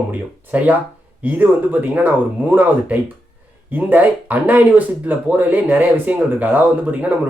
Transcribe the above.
முடியும். சரியா? இது வந்து பார்த்திங்கன்னா நான் ஒரு மூணாவது டைப். இந்த அண்ணா யூனிவர்சிட்டியில் போகிறதுலே நிறைய விஷயங்கள் இருக்குது. அதாவது வந்து பார்த்திங்கன்னா நம்மளோட.